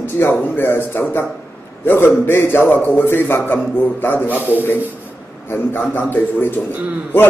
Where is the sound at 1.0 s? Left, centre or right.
Left.